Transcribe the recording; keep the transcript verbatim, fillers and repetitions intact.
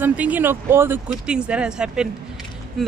I'm thinking of all the good things that has happened in the